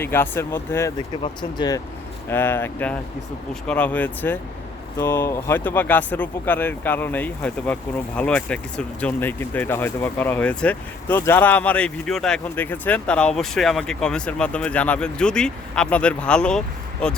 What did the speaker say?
এই গাছের মধ্যে দেখতে পাচ্ছেন যে একটা কিছু পুশ করা হয়েছে। তো হয়তোবা গাছের উপকারের কারণেই, হয়তোবা কোনো ভালো একটা কিছুর জন্যেই কিন্তু এটা হয়তোবা করা হয়েছে। তো যারা আমার এই ভিডিওটা এখন দেখেছেন তারা অবশ্যই আমাকে কমেন্টসের মাধ্যমে জানাবেন যদি আপনাদের ভালো ও।